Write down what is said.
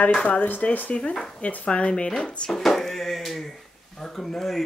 Happy Father's Day, Stephen. It's finally made it. Yay! Arkham Knight.